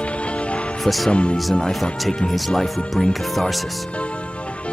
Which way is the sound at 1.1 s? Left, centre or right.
Left.